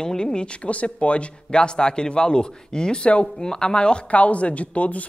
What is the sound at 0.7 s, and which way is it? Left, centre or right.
Speech, left.